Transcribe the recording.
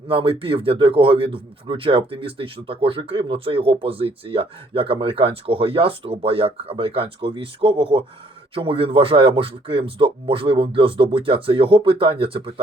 Нами півдня, до якого він включає оптимістично також і Крим, ну це його позиція як американського яструба, як американського військового. Чому він вважає Крим можливим для здобуття, це його питання, це питання.